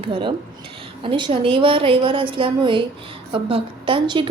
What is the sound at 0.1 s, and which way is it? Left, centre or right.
A woman's voice, centre.